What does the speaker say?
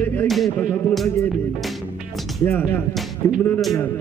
Engge, Pak Kampung Rangge ini. Ya, cukup menanda.